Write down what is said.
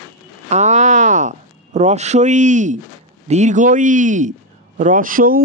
আ, রস্বই, দীর্ঘই, রসৌ।